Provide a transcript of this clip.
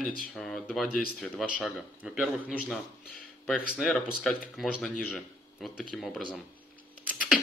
Два действия, два шага. Во-первых, нужно peg snare опускать как можно ниже. Вот таким образом.